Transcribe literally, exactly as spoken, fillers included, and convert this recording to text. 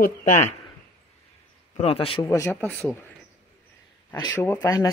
Tá. Pronto, a chuva já passou. A chuva faz nós.